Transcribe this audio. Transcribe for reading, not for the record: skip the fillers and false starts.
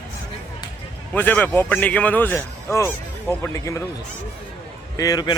શું છે ભાઈ, પોપટની કિંમત શું છે? ઓ, પોપટની કિંમત શું છે? 2 રૂપિયા.